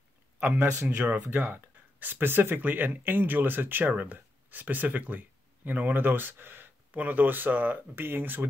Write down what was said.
A messenger of God. Specifically, an angel is a cherub. Specifically, you know, one of those beings with